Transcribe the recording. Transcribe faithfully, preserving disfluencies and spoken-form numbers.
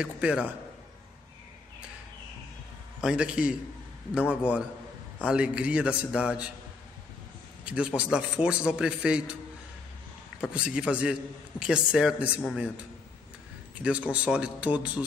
Recuperar, ainda que não agora, a alegria da cidade. Que Deus possa dar forças ao prefeito para conseguir fazer o que é certo nesse momento. Que Deus console todos os